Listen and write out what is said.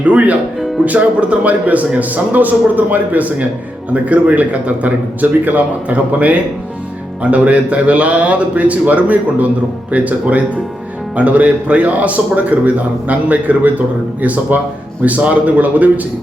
லூயா. உற்சாகப்படுத்துற மாதிரி பேசுங்க, சந்தோஷப்படுத்துற மாதிரி பேசுங்க. அந்த கிருபைகளை கர்த்தர் தரணும். ஜெபிக்கலாமா? தகப்பனே, ஆண்டவரே, தேவையில்லாத பேச்சு வறுமையை கொண்டு வந்துடும். பேச்சை குறைத்து ஆண்டவரே பிரயாசப்பட கிருபை தாரும். நன்மை கிருபை தொடரணும். ஏசப்பா, உம்மை சார்ந்து உள்ள உதவி செய்யும்.